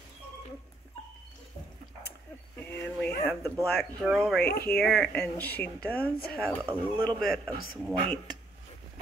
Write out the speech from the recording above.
And we have the black girl right here, and she does have a little bit of some white.